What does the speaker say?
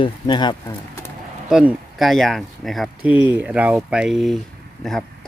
นะครับ ต้นกล้ายางนะครับที่เราไป นะครับ